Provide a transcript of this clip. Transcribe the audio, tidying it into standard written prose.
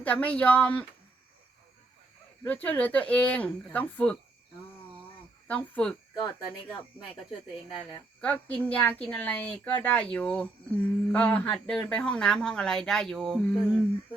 จะไม่ยอม รู้ช่วยเหลือตัวเองต้องฝึก อ๋อ ต้องฝึก ก็ตอนนี้ก็แม่ก็ช่วยตัวเองได้แล้ว ก็กินยากินอะไรก็ได้อยู่ ก็หัดเดินไปห้องน้ำห้องอะไรได้อยู่ เพิ่ง